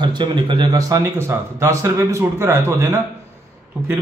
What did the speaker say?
खर्चे में निकल जाएगा आसानी के साथ। 10 रुपये भी सूट किराया तो हो जाए ना, तो फिर।